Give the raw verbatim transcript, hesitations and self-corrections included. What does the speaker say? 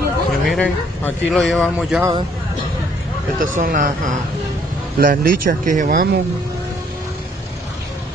Y miren, aquí lo llevamos ya, ¿eh? Estas son las, las lichas que llevamos.